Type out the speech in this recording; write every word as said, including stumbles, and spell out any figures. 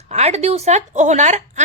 आठ दिवसात होणार.